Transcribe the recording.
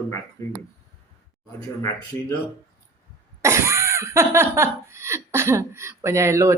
Maxina. Roger Maxina. พ่อใหญ่โร